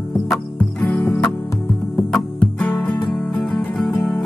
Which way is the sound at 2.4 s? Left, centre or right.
Centre.